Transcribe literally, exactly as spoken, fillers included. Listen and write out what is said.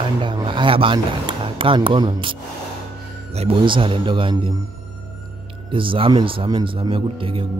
Ayabanda qha qha ndiqonda ndizayibonisa le nto kanti ndizame ndizame ndizame kudeke.